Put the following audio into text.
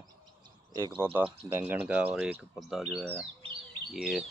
एक पौधा बैंगन का और एक पौधा जो है ये।